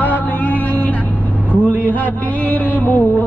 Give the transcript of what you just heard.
Kulihat dirimu.